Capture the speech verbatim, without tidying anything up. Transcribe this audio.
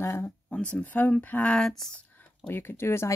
uh, on some foam pads, or you could do as I